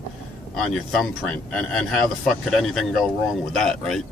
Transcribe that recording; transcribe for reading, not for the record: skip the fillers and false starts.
on your thumbprint. And how the fuck could anything go wrong with that, right?